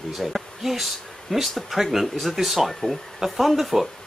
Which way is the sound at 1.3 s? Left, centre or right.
Centre.